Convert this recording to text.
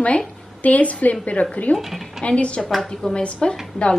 मैं तेज फ्लेम पे रख रही हूँ एंड इस चपाती को मैं इस पर डाल।